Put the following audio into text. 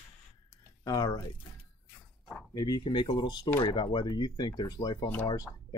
All right. Maybe you can make a little story about whether you think there's life on Mars.